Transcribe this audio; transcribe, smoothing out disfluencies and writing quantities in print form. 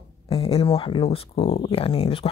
Ilmo wax lagu isku yani laisku.